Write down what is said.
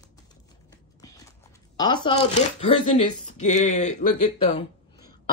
Also, this person is scared. Look at them.